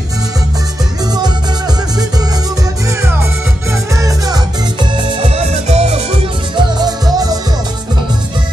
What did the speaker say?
Y porque necesito una compañera que venga a darme todo lo suyo, que yo le doy todo lo mío.